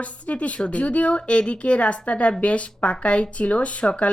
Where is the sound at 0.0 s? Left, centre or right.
Left.